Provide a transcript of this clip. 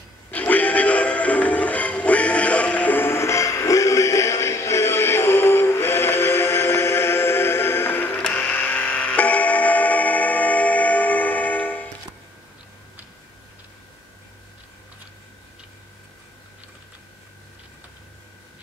Winnie the Pooh, Winnie the Pooh, willy-nilly, silly old bear.